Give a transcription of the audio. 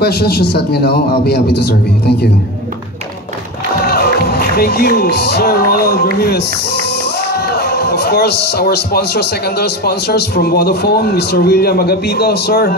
Questions, just let me know. I'll be happy to serve you. Thank you. Thank you, Sir Ronald Ramirez. Of course, our sponsors, secondary sponsors from Vodafone, Mr. William Agapito. Sir,